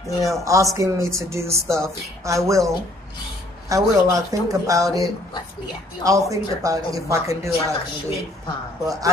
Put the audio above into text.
Asking me to do stuff. I will. I will. I'll think about it. I'll think about it. If I can do it, I can do it. But I